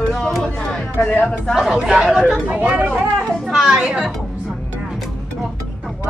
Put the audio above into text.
咯，真係。佢哋有個生日。我頭先喺嗰張台係啊，你睇下佢係有紅唇㗎。